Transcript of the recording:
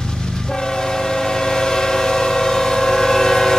(no speech)